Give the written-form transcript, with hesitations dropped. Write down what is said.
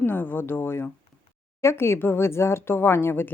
Водою. Який би вид загартування ви для